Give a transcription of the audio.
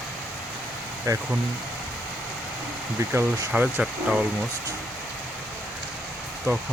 এখন বিকাল 4:30 অলমোস্ট। তখন।